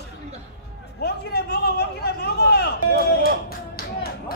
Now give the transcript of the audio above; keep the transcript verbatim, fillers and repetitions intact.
원길에 먹어, 원길에 먹어.